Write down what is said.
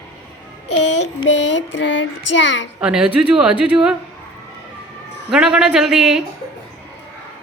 1, 2, 3, 4. અને હજુ જુઓ, હજુ જુઓ, ગણો ગણો જલ્દી.